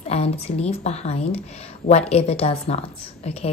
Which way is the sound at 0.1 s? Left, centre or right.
Left.